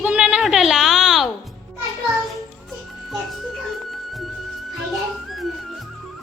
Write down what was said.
কুমড়া না, ওটা লাউ।